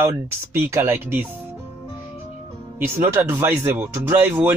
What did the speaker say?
Loudspeaker like this. It's not advisable to drive when